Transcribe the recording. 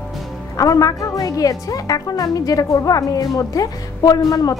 আমার মাখা হয়ে গিয়েছে। এখন আমি যেটা করব, আমি এর মধ্যে পরিমাণ মতো